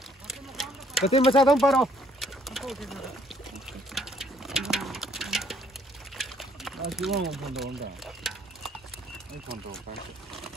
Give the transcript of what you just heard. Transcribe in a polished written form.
ꯕꯥꯇꯤꯟ ꯃꯆꯥꯗꯣ ꯑꯃ ꯄꯥꯏꯔꯛꯑꯣ꯫ ꯐꯣꯟ ꯇꯧ꯫ ꯑꯩ ꯐꯣꯟ ꯇꯧ ꯄꯥꯏꯔꯛꯇꯦ꯫